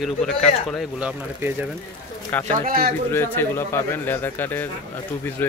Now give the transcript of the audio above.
এর উপরে কাজ করা, এগুলো আপনারা পেয়ে যাবেন। কাতানের টু পিস রয়েছে, এগুলো পাবেন। লেদার কাটের টু পিস রয়েছে।